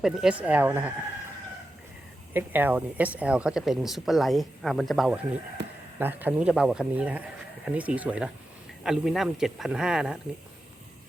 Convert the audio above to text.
เป็น SL นะฮะ XL นี่ SL เขาจะเป็น Super Light มันจะเบากว่าคันนี้ นะคันนี้จะเบากว่าคันนี้นะฮะคันนี้สีสวยนะอลูมิเนียม7,500นะฮะตรงนี้